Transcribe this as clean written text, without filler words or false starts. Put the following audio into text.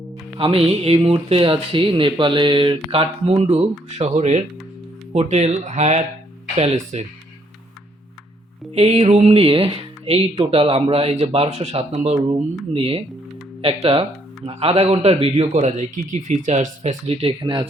আমি এই মুহূর্তে আছি নেপালের কাঠমান্ডু শহরের হোটেল হায়াত প্যালেসে। এই রুম নিয়ে, এই টোটাল আমরা এই যে 1207 নম্বর রুম নিয়ে একটা আধা ঘন্টার ভিডিও করা যায়, কি কি ফিচার্স ফ্যাসিলিটি এখানে আছে।